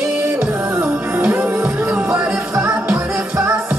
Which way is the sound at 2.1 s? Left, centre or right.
Right.